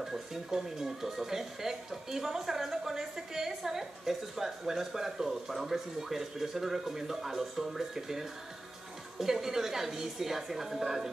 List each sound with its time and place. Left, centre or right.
0.0 s speech: centre